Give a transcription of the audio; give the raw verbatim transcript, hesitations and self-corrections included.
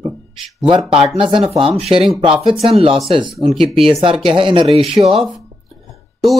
Were partners in a firm sharing profits and losses, उनकी P S R क्या है, in a ratio of two.